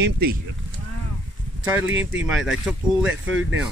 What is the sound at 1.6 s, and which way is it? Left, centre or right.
Speech, centre.